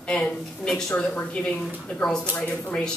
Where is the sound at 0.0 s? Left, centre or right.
Centre.